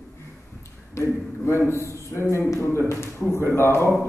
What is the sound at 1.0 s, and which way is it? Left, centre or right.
A man's voice, left.